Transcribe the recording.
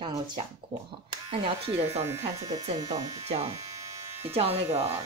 刚刚有讲过哈。那你要剃的时候，你看这个震动比较那个。